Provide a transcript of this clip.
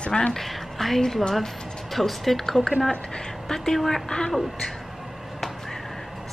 Around. I love toasted coconut, but they were out.